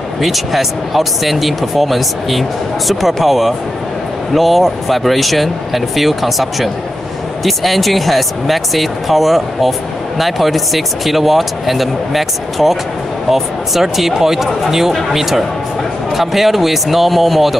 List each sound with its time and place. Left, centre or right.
0.2 s speech: centre